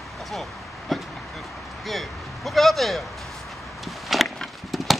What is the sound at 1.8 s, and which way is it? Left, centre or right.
Speech, centre.